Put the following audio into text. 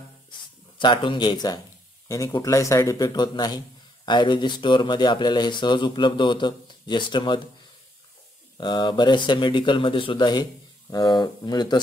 चाटून घ्यायचं आहे. याने कुठलाही साईड इफेक्ट होत नाही. आयुर्वेदिक स्टोअरमध्ये आपल्याला हे सहज उपलब्ध होतं. ज्येष्ठमध बऱ्याचशा मेडिकलमध्ये सुद्धा हे मिळतं.